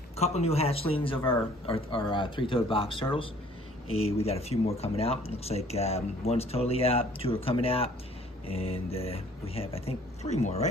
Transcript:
Couple new hatchlings of our three-toed box turtles. We got a few more coming out. Looks like one's totally out, two are coming out, and we have, I think, three more, right?